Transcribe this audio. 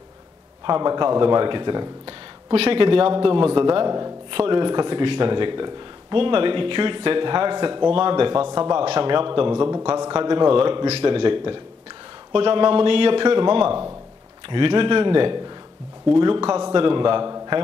Parmak kaldırma hareketini. Bu şekilde yaptığımızda da soleus kası güçlenecektir. Bunları 2-3 set, her set 10'ar defa sabah akşam yaptığımızda bu kas kademe olarak güçlenecektir. Hocam ben bunu iyi yapıyorum ama yürüdüğümde uyluk kaslarımda hem